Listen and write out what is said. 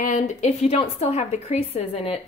And if you don't still have the creases in it,